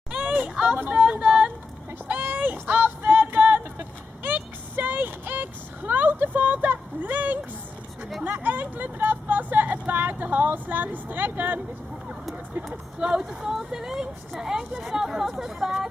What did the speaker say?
E afwenden. E afwenden. X, C, X. Grote volte links. Na enkele drafpassen het paard de hals laten strekken. Grote volte links. Na enkele drafpassen het paard.